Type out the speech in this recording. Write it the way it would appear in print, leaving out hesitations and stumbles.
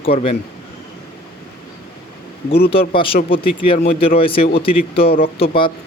করবেন। গুরুতর পার্শ্ব প্রতিক্রিয়ার মধ্যে রয়েছে অতিরিক্ত রক্তপাত।